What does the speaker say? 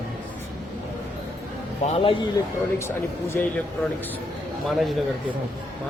Balaji electronics आणि पूजा electronics, मानाजीनगर ते.